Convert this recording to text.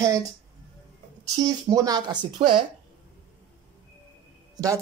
Head chief monarch, as it were, that.